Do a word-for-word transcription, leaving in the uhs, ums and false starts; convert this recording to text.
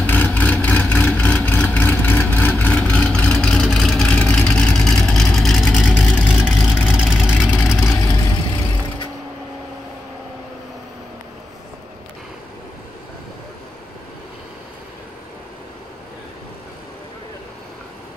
(no speech)